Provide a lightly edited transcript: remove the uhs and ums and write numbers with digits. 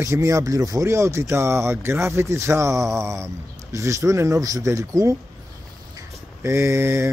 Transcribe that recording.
Υπάρχει μια πληροφορία ότι τα γκράφιτι θα σβηστούν εν ώψη του τελικού.